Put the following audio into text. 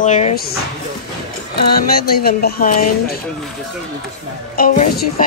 I'd leave them behind. Oh, where'd you find?